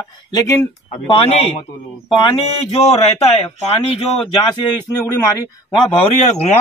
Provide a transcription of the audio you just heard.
लेकिन पानी जो रहता है, पानी जो जहाँ से इसने उड़ी मारी वहाँ भौरी है, घुमा।